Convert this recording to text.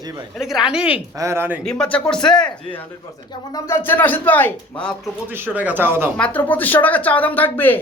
জি ভাই। এটা কি রানিং? হ্যাঁ, রানিং। ডিম বাচ্চা করছে? জি, 100%। কেমন দাম যাচ্ছে রাশিদ ভাই? মাত্র 2500 টাকা চাওয়া দাম। মাত্র 2500 টাকা চাওয়া দাম থাকবে।